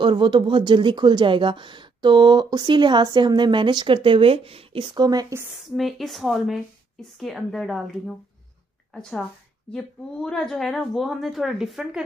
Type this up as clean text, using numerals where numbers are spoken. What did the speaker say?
और वो तो बहुत जल्दी खुल जाएगा। तो उसी लिहाज से हमने मैनेज करते हुए इसको मैं इसमें इस हॉल में इसके अंदर डाल रही हूँ। अच्छा, ये पूरा जो है ना वो हमने थोड़ा डिफरेंट कर।